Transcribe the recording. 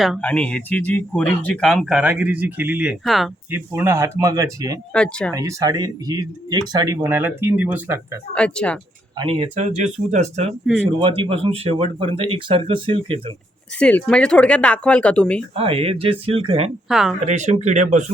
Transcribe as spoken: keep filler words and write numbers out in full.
आणि ह्याची जी कोरीव जी काम कारागिरी जी केलेली आहे, हा ही पूर्ण हातमागाची आहे. अच्छा आणि ही साडी, ही एक साडी बनायला तीन दिवस लागतात. अच्छा आणि ह्याचं जे सूत असतं, सुरुवातीपासून शेवटपर्यंत एकसारखं सिल्क येतं. सिल्क म्हणजे थोडक्यात दाखवाल का तुम्ही? हा, हे जे सिल्क आहे, हा रेशीम किड्यापासून.